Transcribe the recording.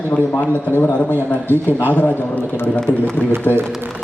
என்னுடைய மாநில தலைவர் அருமை அண்ணன் GK Nagaraj அவர்களுக்கு என்னுடைய நன்றிகளை தெரிவித்து.